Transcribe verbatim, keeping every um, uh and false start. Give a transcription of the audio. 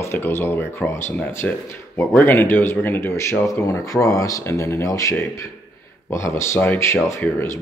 That goes all the way across, and that's it. What we're gonna do is we're gonna do a shelf going across and then an L shape. We'll have a side shelf here as